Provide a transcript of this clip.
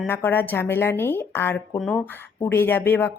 রান্না করার ঝামেলা নেই, আর কোনো পুড়ে যাবে বা।